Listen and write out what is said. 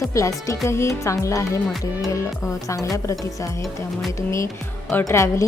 प्लॅस्टिकही चांगलं आहे, मटेरियल चांगल्या प्रतीचं आहे, त्यामुळे तुम्ही ट्रॅव्हलिंग.